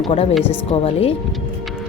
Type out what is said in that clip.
కూడా వేసేసుకోవాలి.